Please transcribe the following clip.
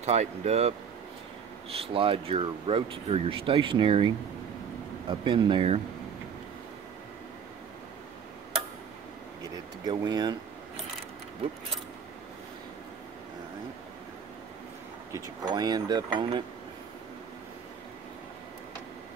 Tightened up, slide your or your stationary up in there. Get it to go in. Whoops. All right. Get your gland up on it.